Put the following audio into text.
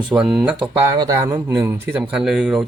ส่วนนักตกปลาก็ตามนะหนึ่งที่สำคัญเลยเรา